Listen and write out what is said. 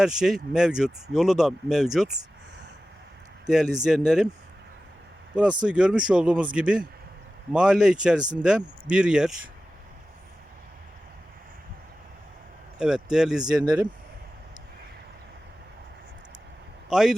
Her şey mevcut. Yolu da mevcut. Değerli izleyenlerim. Burası görmüş olduğumuz gibi mahalle içerisinde bir yer. Evet değerli izleyenlerim.